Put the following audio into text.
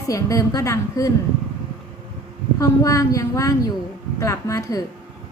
เสียงเดิมก็ดังขึ้น ห้องว่างยังว่างอยู่ กลับมาเถอะ